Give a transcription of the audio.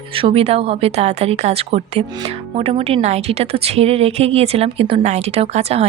সুবিধাও হবে তাড়াতাড়ি কাজ করতে। মোটামুটি নাইটিটা তো ছেড়ে রেখে গিয়েছিলাম, কিন্তু নাইটিটাও কাচা হয়।